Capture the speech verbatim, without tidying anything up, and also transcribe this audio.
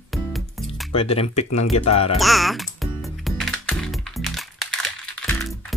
Pwede rin pick ng gitara. Duh.